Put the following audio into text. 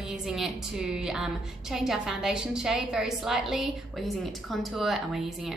We're using it to change our foundation shade very slightly, we're using it to contour, and we're using it